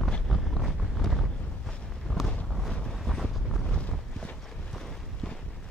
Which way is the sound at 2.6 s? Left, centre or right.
Centre.